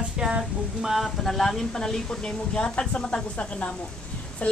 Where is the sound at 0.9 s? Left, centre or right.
Centre.